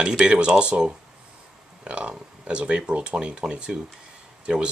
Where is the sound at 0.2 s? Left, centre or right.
Right.